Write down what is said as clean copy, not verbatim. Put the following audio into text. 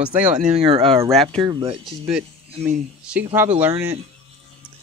I was thinking about naming her Raptor, but she's a bit, I mean, she could probably learn it.